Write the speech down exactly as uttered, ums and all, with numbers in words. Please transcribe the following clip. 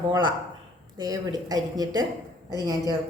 സബോള അതേപടി അരിഞ്ഞിട്ട് അത് ഞാൻ ചേർക്കും.